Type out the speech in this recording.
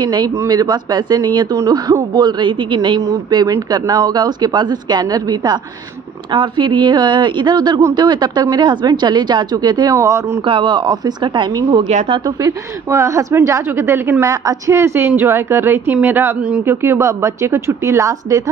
नहीं मेरे पास पैसे नहीं है, तो वो बोल रही थी कि नहीं पेमेंट करना होगा, उसके पास स्कैनर भी था। और फिर ये इधर उधर घूमते हुए तब तक मेरे हस्बैंड चले जा चुके थे और उनका ऑफिस का टाइमिंग हो गया था, तो फिर हस्बैंड जा चुके थे, लेकिन मैं अच्छे से इंजॉय कर रही थी मेरा, क्योंकि बच्चे का छुट्टी लास्ट डे था।